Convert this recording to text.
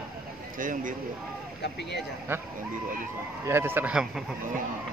Saya yang biru ya. Dampingi aja. Hah? Yang biru aja saya. Ya terserah.